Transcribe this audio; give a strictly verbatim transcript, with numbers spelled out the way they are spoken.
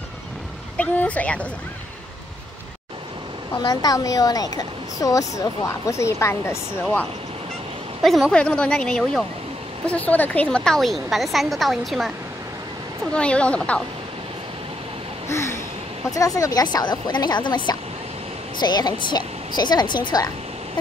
冰水啊，都是。我们到 Mirror Lake，说实话不是一般的失望。为什么会有这么多人在里面游泳？不是说的可以什么倒影，把这山都倒进去吗？这么多人游泳怎么倒？唉，我知道是个比较小的湖，但没想到这么小，水也很浅，水是很清澈啦。